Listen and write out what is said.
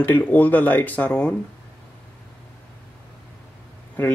Until all the lights are on.